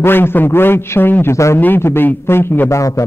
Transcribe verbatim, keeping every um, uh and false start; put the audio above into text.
Bring some great changes. I need to be thinking about that.